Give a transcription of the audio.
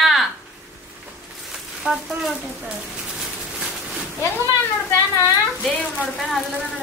பத்த மாட்டேன். எங்கம்மா என்னோட பேனா? டேய், உன்னோட பேனா அதுல தானே.